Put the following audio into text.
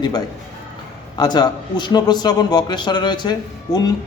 পায়। আচ্ছা, উষ্ণ প্রস্রবণ বক্রেশ্বরে রয়েছে।